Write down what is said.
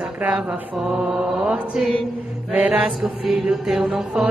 Crava forte, verás que o filho teu não foge.